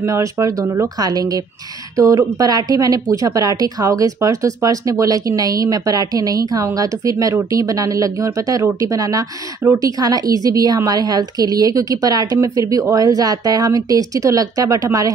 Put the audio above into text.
मैं और स्पर्श दोनों लोग खा लेंगे। तो पराठे मैंने पूछा पराठे खाओगे स्पर्श, तो स्पर्श ने बोला कि नहीं मैं पराठे नहीं खाऊंगा। तो फिर मैं रोटी ही बनाने लगी हूँ। और पता है रोटी खाना ईजी भी है हमारे हेल्थ के लिए, क्योंकि पराठे में फिर भी ऑयल आता है, हमें टेस्टी तो लगता है बट हमारे।